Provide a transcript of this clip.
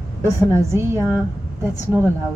Euthanasia, that's not allowed.